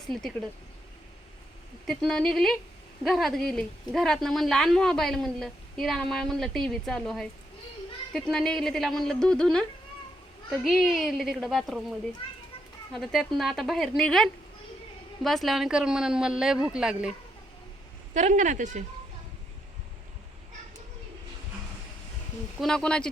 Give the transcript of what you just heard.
बसली तिकडं. तिथनं निघली, घरात गेली. घरातनं म्हणलं आण मोबाईल, म्हणलं इराणा माळ, म्हणलं TV चालू आहे. तिथनं निघली, तिला म्हणलं धु धु ना, तर गेली तिकडं बाथरूममध्ये. आता त्यातनं आता बाहेर निघल बसल्यावर करून म्हणून मला लय भूक लागली. करण का ना तशी कुणा कुणाची.